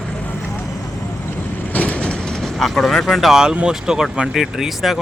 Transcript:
అక్కడ ఉన్నటువంటి ఆల్మోస్ట్ ఒక 20 ట్రీస్ దాకా.